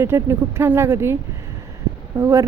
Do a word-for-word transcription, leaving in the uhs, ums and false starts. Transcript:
चटणी खूप छान लागते. वर.